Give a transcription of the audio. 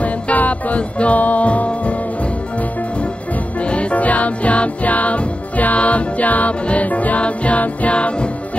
When Papa's gone. Let's jump, jump, jump, jump, jump, let's jump, jump, jump.